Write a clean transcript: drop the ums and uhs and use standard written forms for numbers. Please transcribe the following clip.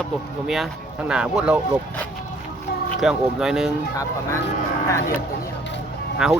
ตัวเมียทางหน้าวุดเราหลบ เครื่องอมหน่อยนึง ครับประมาณ5 เดือนตัวนี้ครับ 5-6